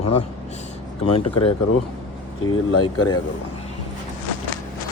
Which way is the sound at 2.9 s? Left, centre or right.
Left.